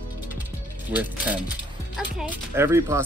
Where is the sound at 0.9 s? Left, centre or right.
Centre.